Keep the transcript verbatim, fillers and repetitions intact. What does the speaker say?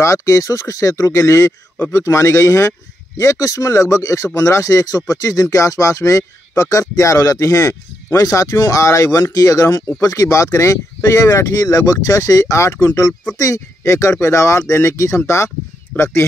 गुजरात के शुष्क क्षेत्रों के लिए उपयुक्त मानी गई हैं। ये किस्म लगभग एक सौ पंद्रह से एक सौ पच्चीस दिन के आसपास में पककर तैयार हो जाती हैं। वहीं साथियों, are I one की अगर हम उपज की बात करें तो यह वैरायटी लगभग छः से आठ क्विंटल प्रति एकड़ पैदावार देने की क्षमता रखती है।